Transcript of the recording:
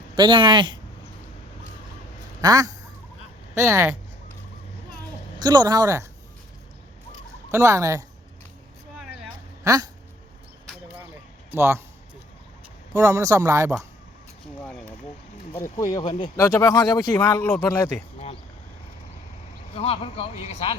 เป็นยังไง ฮะ เป็นยังไง คือรถเฮาเนี่ยเพิ่นว่างไหน ฮะ บ่ พวกเรามันซ่อมหลายบ่ ว่าเนี่ยบ่ได้คุยกับเพิ่นดิ เราจะไปฮอดจะไปขี่มารถเพิ่นเลยติ แม่นไปฮอดเพิ่นก็เอาเอกสาร